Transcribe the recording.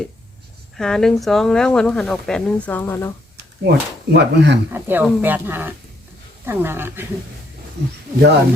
512แล้วงวดว่าหันออก812แล้วเนาะ งวดมันหัน หาเที่ยว85ทั้งหน้า ย้อน